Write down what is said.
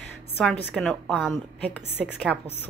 So I'm just going to pick 6 capsules.